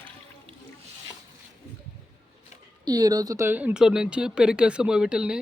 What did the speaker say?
ఈ రోజుతో ఇంట్లో నుంచి పెరికేసాము వీటిల్ని.